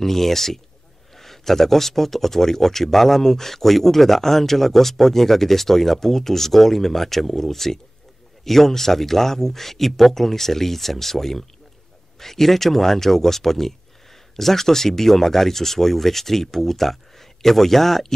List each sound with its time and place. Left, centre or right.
0.0 s speech: centre